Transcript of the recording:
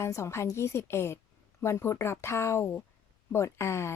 2021 วันพุธรับเฒ่า บทอ่าน